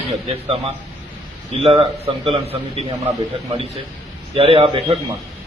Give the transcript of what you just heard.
અધ્યક્ષતામાં જિલ્લા સંકલન સમિતિની હમણાં બેઠક મળી છે, ત્યારે આ બેઠકમાં